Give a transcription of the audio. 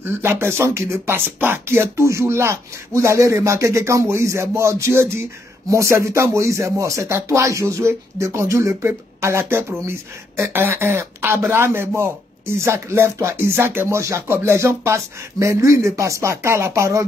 La personne qui ne passe pas, qui est toujours là. Vous allez remarquer que quand Moïse est mort, Dieu dit, mon serviteur Moïse est mort. C'est à toi, Josué, de conduire le peuple à la terre promise. Abraham est mort. Isaac, lève-toi. Isaac est mort, Jacob. Les gens passent, mais lui ne passe pas, car la parole